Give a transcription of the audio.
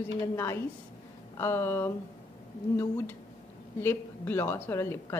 Using a nice nude lip gloss or a lip color.